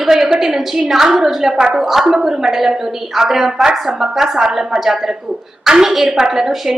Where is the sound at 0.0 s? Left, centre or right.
Centre.